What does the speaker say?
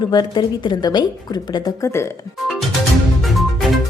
ஒருவர் தெரிவித்திருந்தமை குறிப்பிடத்தக்கது.